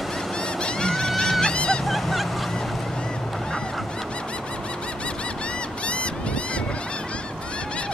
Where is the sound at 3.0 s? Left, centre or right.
Left.